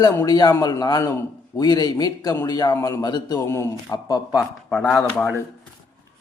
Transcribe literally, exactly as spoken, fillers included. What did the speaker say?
முடியாமல் நானும், உயிரை மீட்க முடியாமல் மருத்துவமும் அப்பப்பா படாத பாடு.